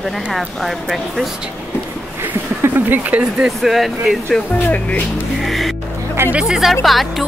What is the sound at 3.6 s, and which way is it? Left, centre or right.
Speech, centre.